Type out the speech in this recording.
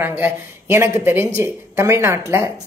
எனக்கு தெரிஞ்சு தமிழ்நாட்டில்.